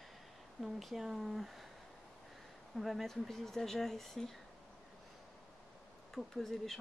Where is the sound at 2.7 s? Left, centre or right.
Centre.